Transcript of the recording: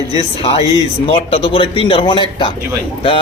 যে সাইজ, নটটা তো পুরো তিনটার সমান একটা। জি ভাই।